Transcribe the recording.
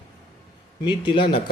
मी तिला नकार.